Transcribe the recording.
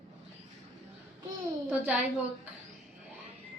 তো যাই হোক।